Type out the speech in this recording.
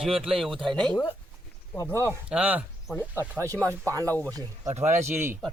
એટલે એવું થાય નહીં. વાપરો. હા. અને અઠવાડિયામાં પાન લાવવું પડશે. અઠવાડિયા શેરી.